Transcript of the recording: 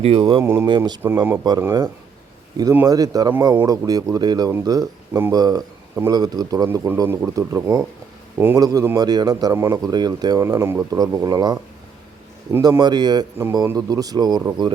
வீடியோவை முழுமையாக மிஸ் பண்ணாமல் பாருங்கள். இது மாதிரி தரமாக ஓடக்கூடிய குதிரையில் வந்து நம்ம தமிழகத்துக்கு தொடர்ந்து கொண்டு வந்து கொடுத்துட்ருக்கோம். உங்களுக்கும் இது மாதிரியான தரமான குதிரைகள் தேவைன்னா நம்மளை தொடர்பு கொள்ளலாம். இந்த மாதிரி நம்ம வந்து துருசில் ஓடுற குதிரை.